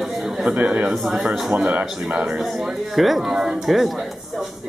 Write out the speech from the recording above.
But yeah, this is the first one that actually matters. Good, good.